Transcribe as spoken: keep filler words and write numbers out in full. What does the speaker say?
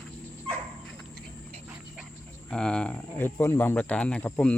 อ่าเหตุผลบางประการนะครับผม.